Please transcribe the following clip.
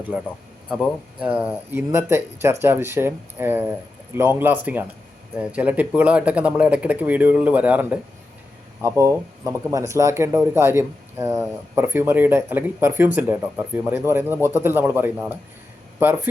കേട്ടോ. അപ്പോൾ ഇന്നത്തെ ചർച്ചാ വിഷയം ലോങ് ലാസ്റ്റിംഗ് ആണ്. ചില ടിപ്പുകളായിട്ടൊക്കെ നമ്മൾ ഇടയ്ക്കിടയ്ക്ക് വീഡിയോകളിൽ വരാറുണ്ട്. അപ്പോൾ നമുക്ക് മനസ്സിലാക്കേണ്ട ഒരു കാര്യം, പെർഫ്യൂമറിയുടെ അല്ലെങ്കിൽ പെർഫ്യൂംസിന്റെ കേട്ടോ, പെർഫ്യൂമറി എന്ന് പറയുന്നത് മൊത്തത്തിൽ നമ്മൾ പറയുന്നതാണ്.